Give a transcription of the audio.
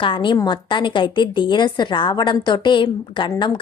కానీ మొత్తానికైతే ధీరజ్ రావడంతో గండం.